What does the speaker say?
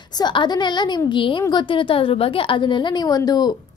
So ಅದನ್ನೆಲ್ಲ ನಿಮ್ಗೆ ಏನು ಗೊತ್ತಿರುತ್ತೋ ಅದ್ರ ಬಗ್ಗೆ ಅದನ್ನೆಲ್ಲ ನೀವೊಂದು.